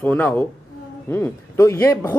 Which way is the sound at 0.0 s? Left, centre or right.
Centre.